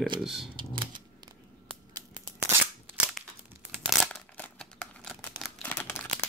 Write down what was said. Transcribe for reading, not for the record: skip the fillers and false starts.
It is.